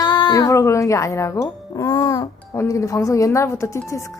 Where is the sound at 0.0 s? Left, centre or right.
Left.